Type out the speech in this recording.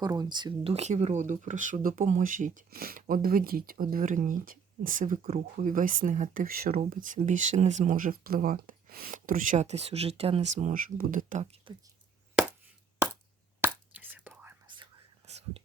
Охоронців, духів роду, прошу, допоможіть, одведіть, одверніть свекруху і весь негатив, що робиться, більше не зможе впливати. Втручатись у життя не зможе. Буде так і так. Все погано, все лихе на.